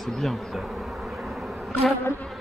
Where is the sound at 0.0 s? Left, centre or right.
Centre.